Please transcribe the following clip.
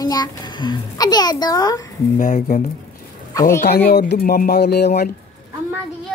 दे दो। मैं कहूँ और कहाँ गया और मम्मा ले वाली? अम्मा दियो।